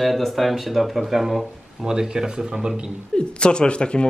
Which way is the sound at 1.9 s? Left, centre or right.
Right.